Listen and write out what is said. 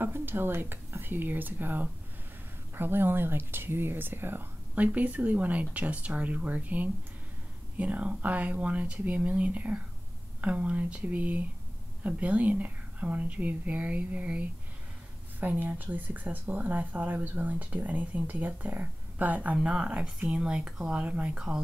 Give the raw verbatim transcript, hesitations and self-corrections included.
Up until like a few years ago, probably only like two years ago, like basically when I just started working, you know, I wanted to be a millionaire. I wanted to be a billionaire. I wanted to be very, very financially successful, and I thought I was willing to do anything to get there. But I'm not. I've seen like a lot of my colleagues.